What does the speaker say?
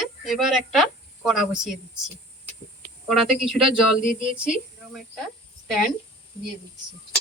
এবার একটা কড়া বসিয়ে দিচ্ছি। কড়াতে কিছুটা জল দিয়ে দিয়েছি, এরকম একটা স্ট্যান্ড দিয়ে দিচ্ছি।